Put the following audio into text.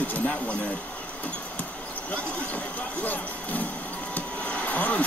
On that one, Ed. Carter.